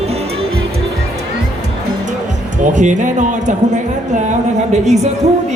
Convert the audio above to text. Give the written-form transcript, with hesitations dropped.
โอเคแน่นอนจากคุณไรอันแล้วนะครับ เดี๋ยวอีกสักครู่เดียว